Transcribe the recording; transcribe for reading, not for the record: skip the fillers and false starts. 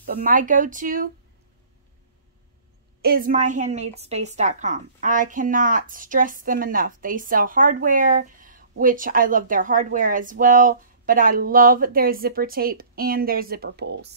But my go-to is myhandmadespace.com. I cannot stress them enough. They sell hardware, which I love their hardware as well, but I love their zipper tape and their zipper pulls.